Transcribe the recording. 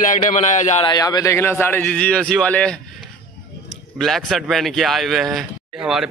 Black day मनाया जा रहा है। यहाँ पे देखना सारे GGSU वाले ब्लैक शर्ट पहन के आए हुए हैं। हमारे।